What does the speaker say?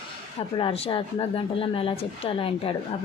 అప్పుడు హర్షాత్మ గంటలమ్మ ఎలా చెప్తే అలా అంటాడు. అప్పుడు.